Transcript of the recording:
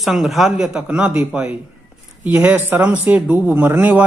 संग्रहालय तक ना दे पाए। यह शर्म से डूब मरने वाले।